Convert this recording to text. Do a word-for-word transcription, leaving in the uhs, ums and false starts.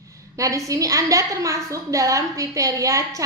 Nah, di sini Anda termasuk dalam kriteria.